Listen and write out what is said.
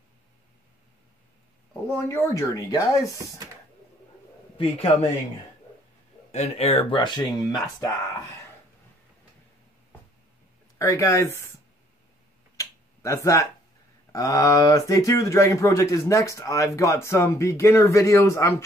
Along your journey, guys. Becoming an airbrushing master. All right, guys. That's that. Stay tuned. The Dragon Project is next. I've got some beginner videos I'm